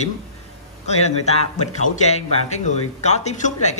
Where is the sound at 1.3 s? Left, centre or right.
Left.